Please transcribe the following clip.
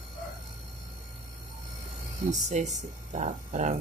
Não sei se tá pra